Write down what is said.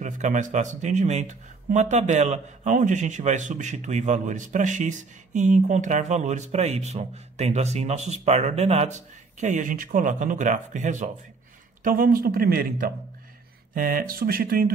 Para ficar mais fácil o entendimento, uma tabela onde a gente vai substituir valores para x e encontrar valores para y, tendo assim nossos par ordenados, que aí a gente coloca no gráfico e resolve. Então vamos no primeiro então. Substituindo